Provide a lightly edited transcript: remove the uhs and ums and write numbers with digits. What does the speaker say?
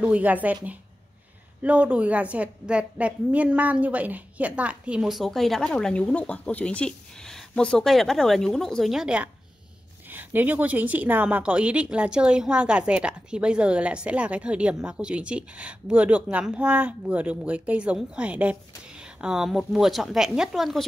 Đùi gà dẹt này. Lô đùi gà dẹt đẹp miên man như vậy này. Hiện tại thì một số cây đã bắt đầu là nhú nụ cô chú anh chị. Một số cây đã bắt đầu là nhú nụ rồi nhá đây ạ. Nếu như cô chú anh chị nào mà có ý định là chơi hoa gà dẹt ạ, thì bây giờ lại sẽ là cái thời điểm mà cô chú anh chị vừa được ngắm hoa, vừa được một cái cây giống khỏe đẹp, một mùa trọn vẹn nhất luôn cô chú.